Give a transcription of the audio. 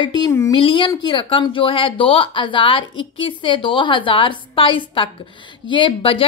30 million की रकम जो है 2021 से 2027 तक ये बजट।